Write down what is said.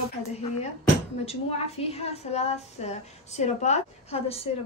هذا هي مجموعة فيها ثلاث سيربات. هذا السيرب.